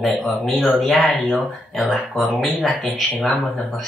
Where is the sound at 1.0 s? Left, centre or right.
Left.